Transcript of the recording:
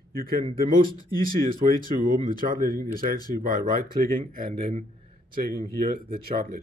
The most easiest way to open the chart legend is actually by right-clicking and then taking here the chart legend.